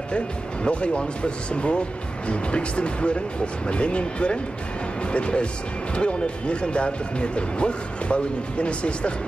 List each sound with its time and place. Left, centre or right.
0.7 s speech: left